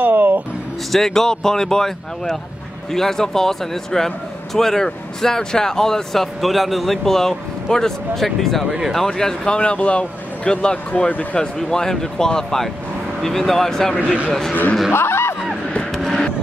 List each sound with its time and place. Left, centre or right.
0.0 s a sound: right
0.9 s speech: centre
14.5 s speech: left
14.9 s snicker: left
15.9 s music: centre